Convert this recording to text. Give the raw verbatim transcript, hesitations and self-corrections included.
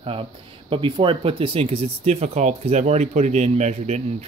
Uh, but before I put this in, 'cause it's difficult, 'cause I've already put it in, measured it, and